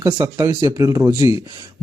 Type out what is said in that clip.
27 April रोजी.